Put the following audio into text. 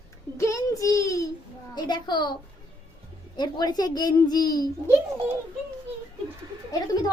গেঞ্জি, এই দেখো, এর পড়েছে গেঞ্জি। এটা তুমি।